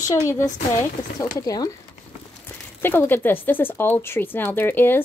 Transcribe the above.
Show you this bag. Let's tilt it down. Take a look at this. This is all treats. Now there is